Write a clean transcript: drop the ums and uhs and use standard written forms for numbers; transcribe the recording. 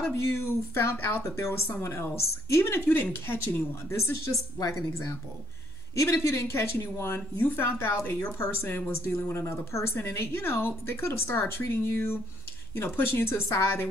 Of you found out that there was someone else, even if you didn't catch anyone. This is just like an example. Even if you didn't catch anyone, you found out that your person was dealing with another person, and they could have started treating you, pushing you to the side. They